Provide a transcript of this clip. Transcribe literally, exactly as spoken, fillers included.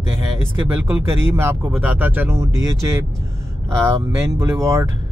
हैं। इसके बिल्कुल करीब मैं आपको बताता चलूँ, D H A main boulevard.